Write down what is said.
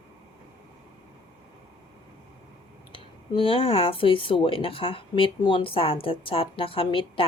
เนื้อหาสวยๆนะคะ เม็ดมวลสารชัดๆนะคะ เม็ด